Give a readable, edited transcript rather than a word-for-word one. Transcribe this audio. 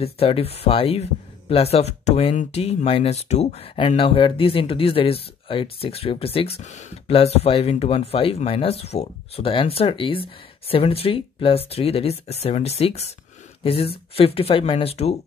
It's 35 plus of 20 minus 2, and now here this into this, that is 8 6 56 plus 5 into 1 5 minus 4. So the answer is 73 plus 3, that is 76. This is 55 minus 2.